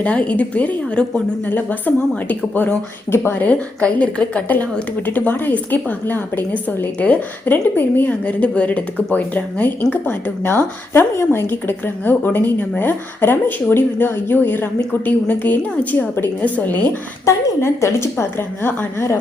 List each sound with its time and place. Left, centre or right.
0.0 s speech: centre
17.2 s a woman's voice: left